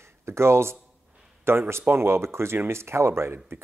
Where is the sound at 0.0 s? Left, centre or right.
Right.